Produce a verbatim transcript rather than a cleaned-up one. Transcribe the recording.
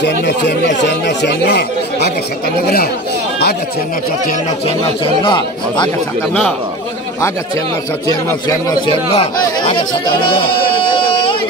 ছিয়ান্ন ছিয়ান্ন ছিয়ান্ন ছিয়ান্ন আগে সাতান্ন করে আগে ছিয়ান্ন ছিয়ান্ন ছিয়ান্ন ছিয়ান্ন আগে সাতান্ন আগে ছিয়ান্ন ছিয়ান্ন ছিয়ান্ন ছিয়ান্ন আগে সাতান্ন।